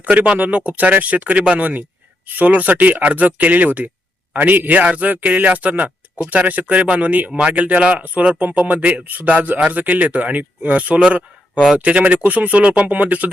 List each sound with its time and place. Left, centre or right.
0.0 s speech: right
11.5 s speech: centre
11.8 s speech: right